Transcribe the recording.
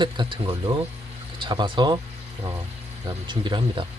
같은 걸로 이렇게 잡아서 준비를 합니다.